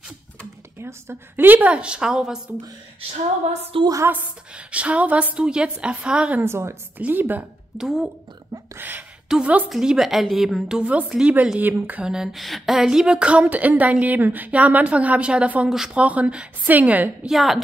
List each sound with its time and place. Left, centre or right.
0.7 s a woman's voice: right; by 2.5 s centre
3.7 s a woman's voice: right
4.1 s a woman's voice: centre
6.4 s a woman's voice: right
7.0 s a woman's voice: right
7.7 s a woman's voice: centre
8.7 s a sound: right
9.3 s a woman's voice: centre
9.7 s a woman's voice: centre
11.6 s a woman's voice: right
12.0 s a woman's voice: centre
15.7 s a woman's voice: centre
16.0 s a woman's voice: centre
17.3 s a woman's voice: centre